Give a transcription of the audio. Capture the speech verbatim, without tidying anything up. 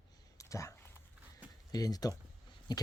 자, 이게 이제 또.